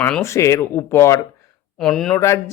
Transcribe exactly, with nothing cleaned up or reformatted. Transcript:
মানুষের উপর অন্য রাজ্যের।